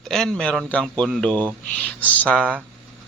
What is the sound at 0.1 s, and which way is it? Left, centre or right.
Speech, centre.